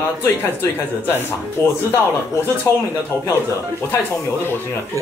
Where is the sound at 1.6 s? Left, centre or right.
Left.